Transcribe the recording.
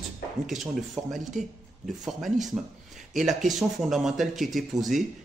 Une question de formalité, de formalisme. Et la question fondamentale qui était posée,